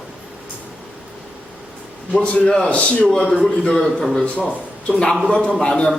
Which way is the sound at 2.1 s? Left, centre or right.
Left.